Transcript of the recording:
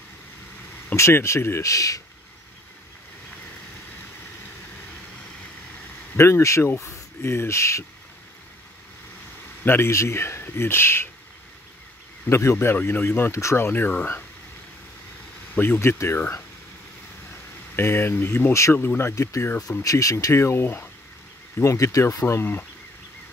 I'm saying it to say this. Bettering yourself is not easy. It's an uphill battle. You know, you learn through trial and error, but you'll get there. And you most certainly will not get there from chasing tail. You won't get there from